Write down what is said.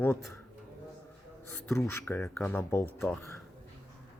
От стружка, яка на болтах.